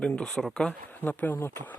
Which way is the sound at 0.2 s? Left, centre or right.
Centre.